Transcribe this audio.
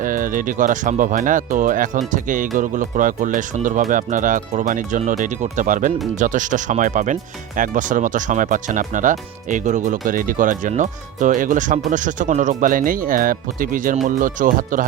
Ready করা সম্ভব হয় না। তো এখন থেকে এই গরুগুলো ক্রয় করলে সুন্দরভাবে আপনারা কোরবানির জন্য রেডি করতে পারবেন, যথেষ্ট সময় পাবেন, এক বছরের মতো সময় পাচ্ছেন আপনারা এই গরুগুলোকে রেডি করার জন্য। তো এগুলো সম্পূর্ণ সুস্থ, কোনো রোগবালাই নেই। প্রতি পিসের মূল্য 74।